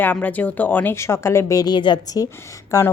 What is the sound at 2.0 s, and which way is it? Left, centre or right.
Speech, left.